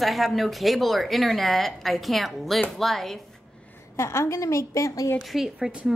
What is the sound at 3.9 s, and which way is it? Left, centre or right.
A woman's voice, left.